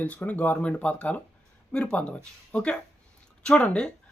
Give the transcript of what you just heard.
తెలుసుకుని గవర్నమెంట్ పథకాలు మీరు పొందవచ్చు. ఓకే, చూడండి.